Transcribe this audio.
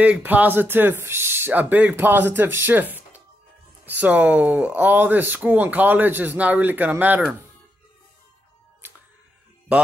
Big positive shift. So all this school and college is not really gonna matter.